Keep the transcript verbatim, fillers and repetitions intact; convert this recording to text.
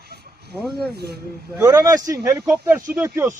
Oradan görürüm ben. Göremezsin. Helikopter su döküyor.